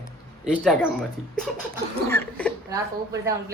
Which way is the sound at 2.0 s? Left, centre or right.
Centre.